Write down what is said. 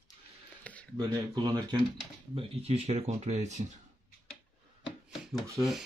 Böyle kullanırken 2-3 kere kontrol etsin. Yoksa.